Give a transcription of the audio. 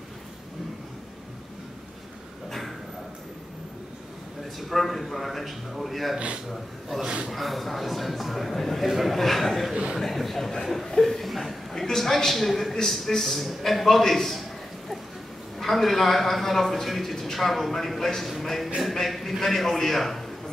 And it's appropriate when I mention the awliya that Allah subhanahu wa ta'ala sends. Because actually this embodies, alhamdulillah, I've had opportunity to travel many places and meet many awliya.